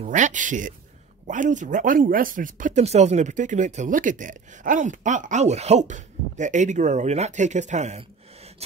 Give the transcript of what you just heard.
Rat shit. Why do wrestlers put themselves in a predicament to look at that? I would hope that Eddie Guerrero did not take his time.